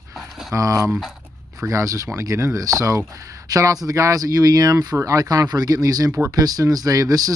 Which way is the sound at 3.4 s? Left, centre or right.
Right.